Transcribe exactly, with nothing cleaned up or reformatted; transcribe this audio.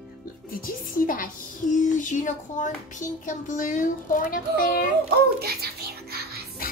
Did you see that huge unicorn, pink and blue horn up there? Oh, that's our favorite color.